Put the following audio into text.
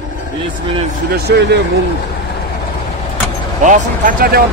Ээси менен сүйлөшөйлү. Бул баасын канча деп?